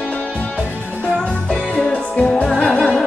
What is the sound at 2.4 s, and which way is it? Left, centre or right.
Music, centre.